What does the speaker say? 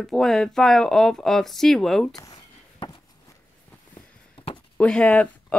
Fire off of SeaWorld. We have.